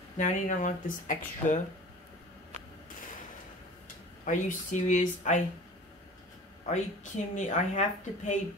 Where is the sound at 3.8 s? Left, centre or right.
Left.